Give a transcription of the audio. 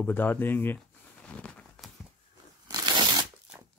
बता देंगे।